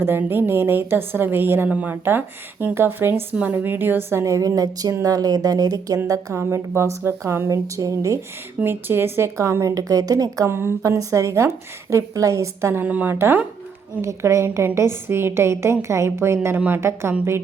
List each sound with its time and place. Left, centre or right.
0.0 s a woman's voice: right
1.7 s a woman's voice: right
2.0 s a woman's voice: right
4.2 s a woman's voice: right
6.3 s a woman's voice: right
7.5 s a woman's voice: right
8.6 s a woman's voice: right
9.7 s speech: right
10.5 s a woman's voice: right
10.8 s a woman's voice: right
12.7 s a woman's voice: right
13.1 s a woman's voice: right
14.0 s a woman's voice: right